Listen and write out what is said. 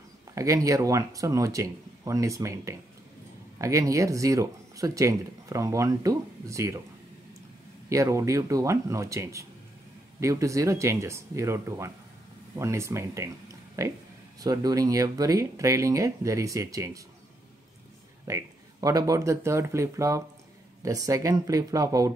Again here 1, so no change, 1 is maintained. Again here 0, so changed from 1 to 0. Here due to 1, no change. Due to 0 changes, 0 to 1, 1 is maintained, right? So during every trailing edge there is a change, right? What about the third flip-flop? The second flip-flop